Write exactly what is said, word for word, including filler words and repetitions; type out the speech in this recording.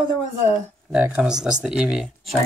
Oh, there was a... That comes, that's the Eevee. Shiny.